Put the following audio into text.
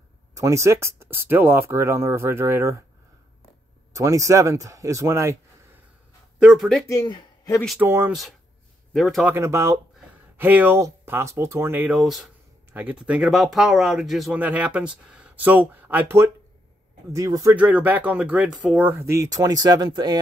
26th, still off grid on the refrigerator. 27th is when they were predicting heavy storms. They were talking about hail, possible tornadoes. I get to thinking about power outages when that happens. So I put the refrigerator back on the grid for the 27th.